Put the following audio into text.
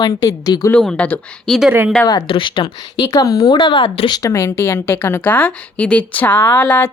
దిగులు ఉండదు. ఇది రెండవ అదృష్టం. ఇక మూడవ అదృష్టం ఏంటి అంటే కనుక ఇది చాలా